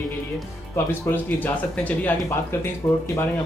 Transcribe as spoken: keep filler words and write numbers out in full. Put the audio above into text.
के लिए, तो आप इस प्रोडक्ट के लिए जा सकते हैं। चलिए आगे बात करते हैं इस प्रोडक्ट के बारे में।